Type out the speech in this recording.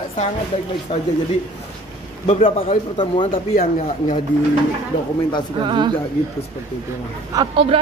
Sangat baik-baik saja. Jadi beberapa kali pertemuan tapi yang nggak didokumentasikan juga gitu, seperti itu. Oh.